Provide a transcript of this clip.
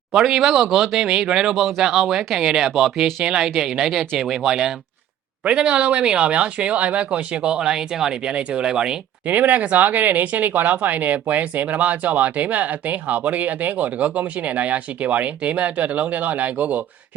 ပေါ်တူဂီဘက်ကိုဂိုးသွင်းပြီးရိုနယ်ဒိုပုံစံအောင်ပွဲခံခဲ့တဲ့အပေါ်ဖြေရှင်းလိုက်တဲ့ United ကျင်ဝင်ဟွိုင်လန်ပရိသတ်များအားလုံးပဲမင်္ဂလာပါ။ရွှေရိုးအိုင်ဘတ်ခွန်ရှင်ကိုအွန်လိုင်းအကျင့်ကနေပြန်လည်ကြိုဆိုလိုက်ပါတယ်။ဒီနေ့မနက်ကစားခဲ့တဲ့ Nation League Quarter Final ပွဲစဉ်ပထမအကျော့မှာဒိန်းမတ်အသင်းဟာပေါ်တူဂီအသင်းကိုတဂိုးဂိုးမရှိနဲ့အနိုင်ရရှိခဲ့ပါတယ်။ဒိန်းမတ်အတွက်တလုံးတည်းသောအနိုင်ဂိုးကို